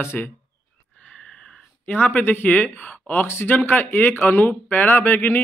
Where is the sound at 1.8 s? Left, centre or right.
Left.